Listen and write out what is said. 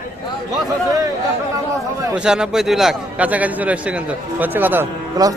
95 2 লাখ কাছাকাছি চলে এসছে কিন্তু। হচ্ছে কত?